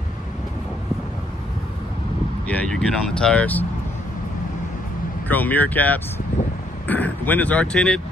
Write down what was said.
Yeah, you're good on the tires. Chrome mirror caps. The windows are tinted.